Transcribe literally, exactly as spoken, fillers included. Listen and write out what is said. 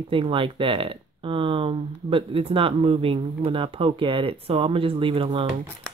Anything like that. Um, but it's not moving when I poke at it, so I'm gonna just leave it alone.